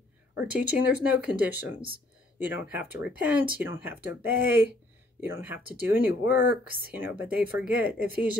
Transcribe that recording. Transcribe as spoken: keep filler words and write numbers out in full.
are teaching there's no conditions. You don't have to repent, you don't have to obey, you don't have to do any works, you know, but they forget Ephesians.